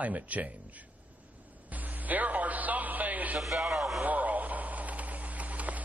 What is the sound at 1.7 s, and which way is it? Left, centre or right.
Music, right.